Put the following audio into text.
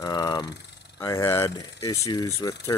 I had issues with